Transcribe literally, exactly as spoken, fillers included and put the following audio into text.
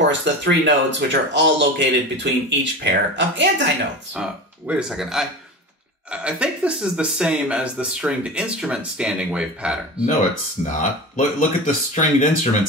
Course, the three nodes, which are all located between each pair of antinodes. Uh, wait a second. I, I think this is the same as the stringed instrument standing wave pattern. No, it's not. Look, look at the stringed instrument.